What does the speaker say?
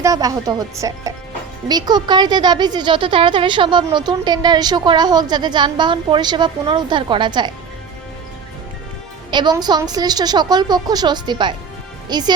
ব্যাহত হচ্ছে। বিক্ষোভকারীদের দাবি যে যত তাড়াতাড়ি সম্ভব নতুন টেন্ডার ইস্যু করা হোক, যাতে যানবাহন পরিষেবা পুনরুদ্ধার করা যায় এবং সংশ্লিষ্ট সকল পক্ষ স্বস্তি পায়। ইসি।